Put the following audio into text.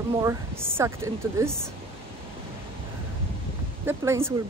More sucked into this. The planes will